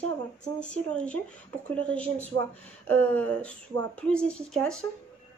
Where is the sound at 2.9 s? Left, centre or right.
Right.